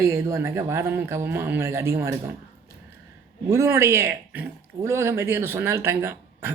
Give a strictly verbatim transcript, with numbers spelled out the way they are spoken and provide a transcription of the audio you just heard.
எதுவானாக்கா வாதமும் கபமும் அவங்களுக்கு அதிகமாக இருக்கும். குருவனுடைய உலோகம் எது என்று சொன்னால் தங்கம்.